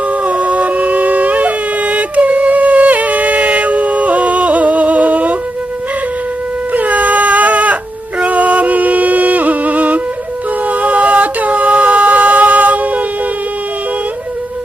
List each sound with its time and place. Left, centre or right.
0.1 s shofar: right
6.7 s goat: right
8.2 s music: right